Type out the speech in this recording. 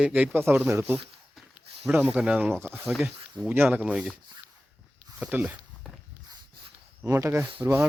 Gate pass അവിടെ നിന്ന് എടുത്തു. ഇവിടെ നമുക്ക് എന്നാ നോക്കാം. ഓക്കെ, ഊഞ്ഞാലൊക്കെ നോക്കി പറ്റല്ലേ. അങ്ങോട്ടൊക്കെ ഒരുപാട്.